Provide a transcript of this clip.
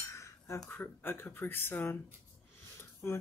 A Capri Sun. I'm going